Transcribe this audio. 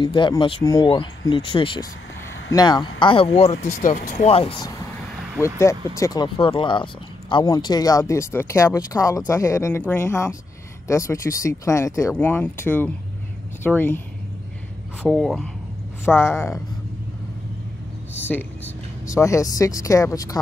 That much more nutritious. Now, I have watered this stuff twice with that particular fertilizer. I want to tell y'all this, the cabbage collards I had in the greenhouse, that's what you see planted there. 1, 2, 3, 4, 5, 6. So I had 6 cabbage